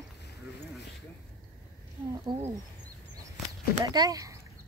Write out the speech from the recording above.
Right over there, Ooh. That guy?